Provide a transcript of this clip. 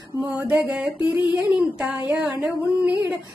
மோதக பிரியனின் தாயான உன்னிடம்.